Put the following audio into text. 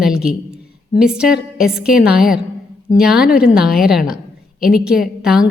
നൽകി. Mister SK Nair, ഞാനൊരു നായരാണ്. എനിക്ക് താങ്കൾ.